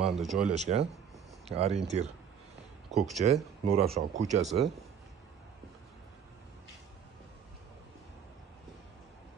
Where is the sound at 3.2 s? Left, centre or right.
Right.